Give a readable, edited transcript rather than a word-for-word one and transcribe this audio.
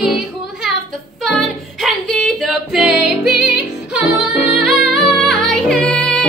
Who'll have the fun and be the baby. Oh, I